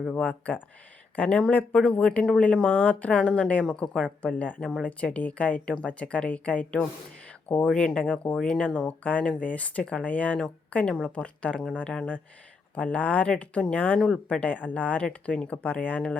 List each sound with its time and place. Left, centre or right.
0.1 s speech: left
10.8 s speech: centre
11.1 s speech: left